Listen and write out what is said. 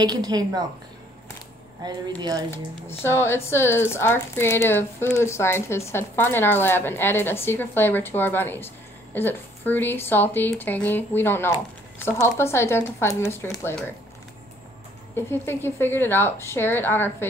May contain milk. I had to read the allergy information. So it says our creative food scientists had fun in our lab and added a secret flavor to our bunnies. Is it fruity, salty, tangy? We don't know. So help us identify the mystery flavor. If you think you figured it out, share it on our